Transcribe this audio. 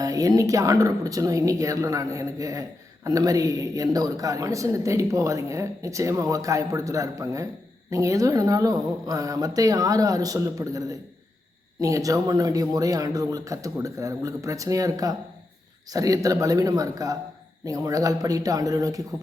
என்றைக்கு ஆண்டவரை பிடிச்சனோ இன்றைக்கி ஏறல நான். எனக்கு அந்த மாதிரி எந்த ஒரு காரியம் மனுஷனை தேடி போகாதீங்க, நிச்சயமாக அவங்க காயப்படுத்துகிறா இருப்பாங்க. நீங்கள் எது வேணுனாலும் மத்தேயு 6:6 சொல்லப்படுகிறது. நீங்கள் ஜெபம் பண்ண வேண்டிய முறையை ஆண்டவர் உங்களுக்கு கற்றுக் கொடுக்குறாரு. உங்களுக்கு பிரச்சனையாக இருக்கா, சரீரத்தில் பலவீனமாக இருக்கா, நீங்கள் முழங்கால் படிட்டு ஆண்டவரை நோக்கி.